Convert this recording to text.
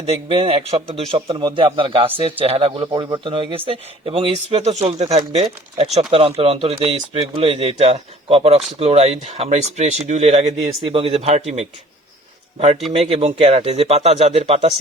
দেখবেন এক সপ্তাহ 2 সপ্তাহের মধ্যে আপনার গাছের চেহারাগুলো পরিবর্তন হয়ে গেছে। এবং স্প্রে তো চলতে থাকবে এক সপ্তাহ অন্তর অন্তর। যে স্প্রেগুলো, এই যে এটা কপার অক্সিক্লোরাইড আমরা স্প্রে শিডিউল এর আগে দিয়েছি, এবং এই যে ভার্টিমেক এবং ক্যারাটে, যে পাতা, যাদের পাতা